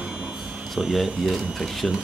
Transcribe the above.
So ia infection.